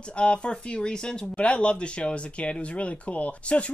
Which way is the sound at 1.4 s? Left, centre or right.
Left.